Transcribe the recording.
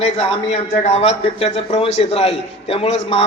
आम्ही आमच्या गावात बिबट्याचं प्रवण क्षेत्र आहे, त्यामुळेच.